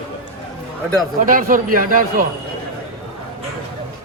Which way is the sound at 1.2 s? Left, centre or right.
Right.